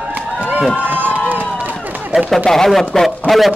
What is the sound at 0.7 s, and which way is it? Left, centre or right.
Speech, right.